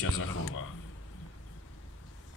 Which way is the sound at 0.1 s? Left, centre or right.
Left.